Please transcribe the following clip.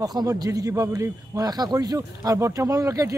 অসমত জিলিকিব বুলি মই আশা কৰিছোঁ। আৰু বৰ্তমানলৈকে।